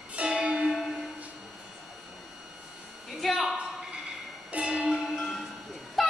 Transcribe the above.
停轿！